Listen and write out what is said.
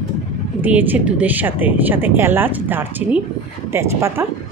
দিয়েছে দুধের সাথে, সাথে এলাচ, দারচিনি, তেজপাতা।